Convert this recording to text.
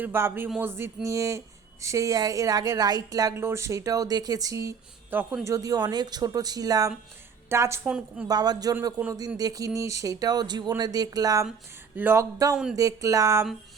বাবরি মসজিদ নিয়ে সেই এর আগে রাইট লাগলো, সেইটাও দেখেছি। তখন যদিও অনেক ছোটো ছিলাম। টাচ ফোন বাবার জন্মে কোনো দিন দেখিনি, সেইটাও জীবনে দেখলাম। লকডাউন দেখলাম।